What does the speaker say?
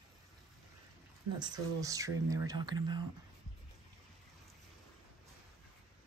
And that's the little stream they were talking about.